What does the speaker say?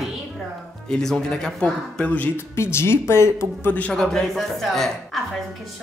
Eles vão vir daqui a pouco, pelo jeito, pedir pra eu deixar o Gabriel ir pra festa. É. Ah, faz um.